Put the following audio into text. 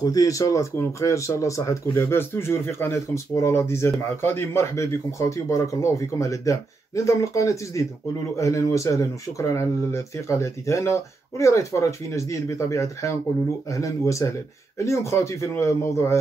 خوتي، ان شاء الله تكونوا بخير، ان شاء الله صحتكم لاباس. toujours في قناتكم سبور لا ديزاد مع كادي. مرحبا بكم خوتي وبارك الله فيكم على الدعم. اللي انضم للقناة جديد نقولوا له أهلا وسهلا وشكرا على الثقة التي تهنا، واللي راه يتفرج فينا جديد بطبيعة الحال نقولوا له أهلا وسهلا. اليوم خوتي في الموضوع.